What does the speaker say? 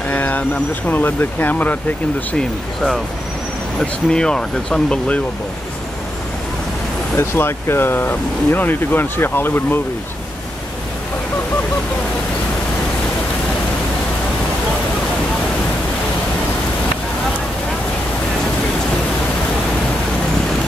And I'm just going to let the camera take in the scene. So it's New York. It's unbelievable. It's like you don't need to go and see Hollywood movies.